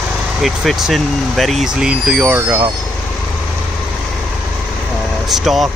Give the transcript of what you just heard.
It fits in very easily into your stock.